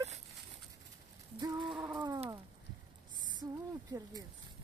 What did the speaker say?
Да! Супер, Винс.